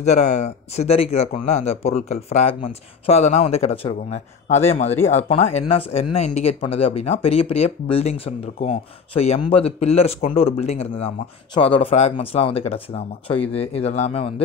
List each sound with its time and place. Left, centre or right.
0.0 s speech: left